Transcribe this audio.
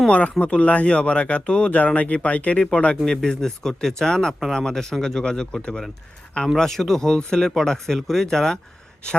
রহমতুল্লাহি আবারাকাতু। যারা নাকি পাইকারি প্রোডাক্ট নিয়ে বিজনেস করতে চান, আপনারা আমাদের সঙ্গে যোগাযোগ করতে পারেন। আমরা শুধু হোলসেলের প্রোডাক্ট সেল করি। যারা